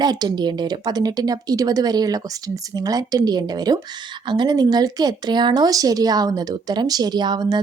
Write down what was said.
Attend ചെയ്യേണ്ടി വരും. 18-ന്റെ 20 വരെയുള്ള ക്വസ്റ്റ്യൻസ് നിങ്ങൾ അറ്റൻഡ് ചെയ്യേണ്ടി വരും. അങ്ങനെ നിങ്ങൾക്ക് എത്രയാണോ ശരിയാവുന്നത്, ഉത്തരം ശരിയാവുന്നത്.